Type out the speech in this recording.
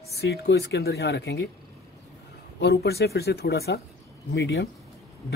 Seed को इसके अंदर यहाँ रखेंगे और ऊपर से फिर से थोड़ा सा मीडियम।